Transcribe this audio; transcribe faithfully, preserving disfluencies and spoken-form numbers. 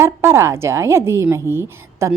సర్పరాజాయ ధీమహి. తన్నో.